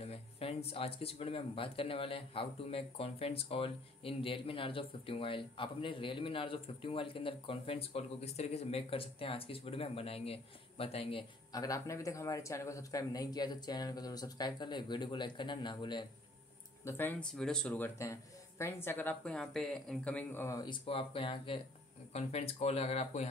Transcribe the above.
में। फ्रेंड्स, आज की इस वीडियो में हम बात करने वाले हैं how to make conference call in Realme Narzo 50 mobile. आप अपने Realme Narzo 50 mobile के अंदर कॉन्फ्रेंस कॉल को किस तरीके से मेक कर सकते हैं, आज की इस वीडियो में हम बताएंगे। अगर आपने अभी तक हमारे चैनल को सब्सक्राइब नहीं किया तो चैनल को जरूर सब्सक्राइब कर ले, वीडियो को लाइक करना ना भूलें। तो फ्रेंड्स, वीडियो शुरू करते हैं। फ्रेंड्स, अगर आपको यहाँ पे इनकमिंग इसको आपको यहाँ के कॉन्फ्रेंस कॉल अगर आपको यहाँ